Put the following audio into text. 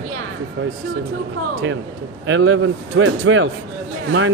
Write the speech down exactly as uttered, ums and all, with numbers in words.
Yeah. Five, Too, too cold. ten, eleven, twelve, twelve. Minus.